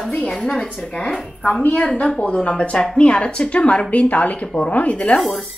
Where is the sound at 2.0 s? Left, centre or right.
Left.